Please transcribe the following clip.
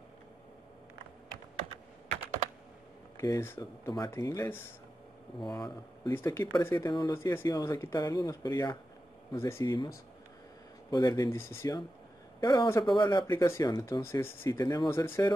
Que es tomate en inglés. Listo, aquí parece que tenemos los 10 y vamos a quitar algunos, pero ya nos decidimos. Poder de indecisión. Y ahora vamos a probar la aplicación. Entonces, si tenemos el 0,